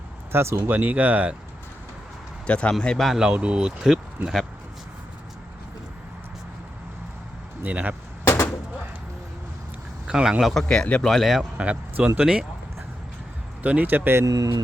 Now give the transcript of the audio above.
ถ้าสูงกว่านี้ก็ จะทำให้บ้านเราดูทึบนะครับ นี่นะครับ ข้างหลังเราก็แกะเรียบร้อยแล้วนะครับ ส่วนตัวนี้จะเป็น